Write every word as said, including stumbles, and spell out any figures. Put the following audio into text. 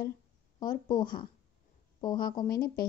और पोहा। पोहा को मैंने पहले।